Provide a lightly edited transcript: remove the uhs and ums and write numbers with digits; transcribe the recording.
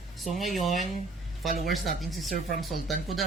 So ngayon, followers natin si Sir from Sultan Kudarat.